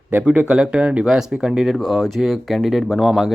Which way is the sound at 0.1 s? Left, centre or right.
Right.